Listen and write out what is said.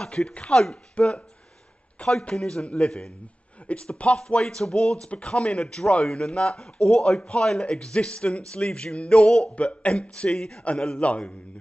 I could cope, but coping isn't living. It's the pathway towards becoming a drone, and that autopilot existence leaves you naught but empty and alone.